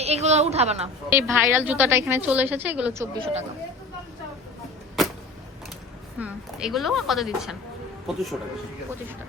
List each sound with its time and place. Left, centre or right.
0.0 s a woman's voice: right
1.1 s a woman's voice: centre
6.1 s a woman's voice: centre